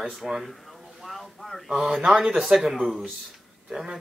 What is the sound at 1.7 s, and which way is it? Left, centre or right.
Speech, centre.